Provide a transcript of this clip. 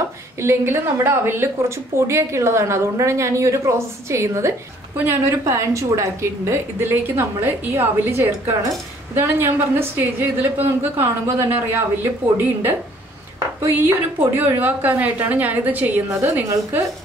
ഇല്ലെങ്കിൽ നമ്മുടെ അവിലിൽ കുറച്ച് പൊടിയൊക്കെ ഉള്ളതാണ്. അതുകൊണ്ടാണ് ഞാൻ ഈ ഒരു പ്രോസസ്സ് ചെയ്യുന്നത്. ഇപ്പോൾ ഞാനൊരു പാൻ ചൂടാക്കിയിട്ടുണ്ട്. ഇതിലേക്ക് നമ്മൾ ഈ അവില് ചേർക്കുകയാണ്. ഇതാണ് ഞാൻ പറഞ്ഞ സ്റ്റേജ്. ഇതിലിപ്പോൾ നമുക്ക് കാണുമ്പോൾ തന്നെ അറിയാം അവില് പൊടിയുണ്ട്. അപ്പോൾ ഈ ഒരു പൊടി ഒഴിവാക്കാനായിട്ടാണ് ഞാനിത് ചെയ്യുന്നത്. നിങ്ങൾക്ക്